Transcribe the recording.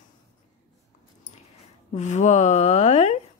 Were.